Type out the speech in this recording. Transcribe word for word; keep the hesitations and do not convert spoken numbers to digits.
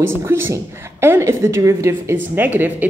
Increasing. And if the derivative is negative, it